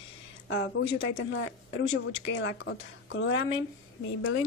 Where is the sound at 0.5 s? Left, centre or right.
Left.